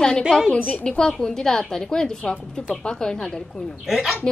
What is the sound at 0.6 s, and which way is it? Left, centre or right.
Speech, left.